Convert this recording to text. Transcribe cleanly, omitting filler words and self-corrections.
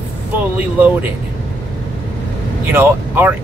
Fully loaded. You know, our